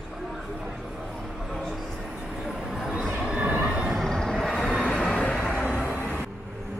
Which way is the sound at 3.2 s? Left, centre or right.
Centre.